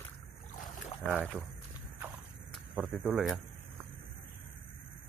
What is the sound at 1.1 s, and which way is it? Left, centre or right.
Speech, centre.